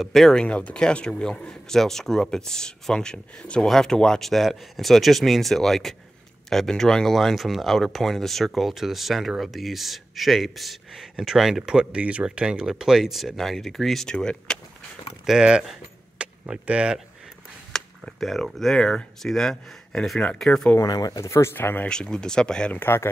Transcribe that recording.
bearing of the caster wheel, because that'll screw up its function. So we'll have to watch that. And so it just means that, like, I've been drawing a line from the outer point of the circle to the center of these shapes and trying to put these rectangular plates at 90 degrees to it, like that, like that, like that over there. See that? And if you're not careful, when I went the first time I actually glued this up, I had them cockeyed.